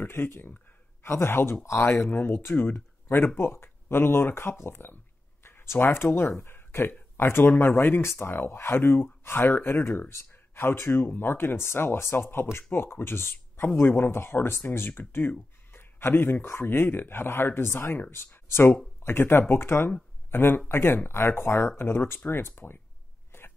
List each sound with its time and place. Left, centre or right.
0.0 s speech: left
2.0 s speech: left